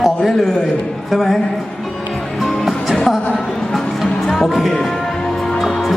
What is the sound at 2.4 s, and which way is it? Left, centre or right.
Music, centre.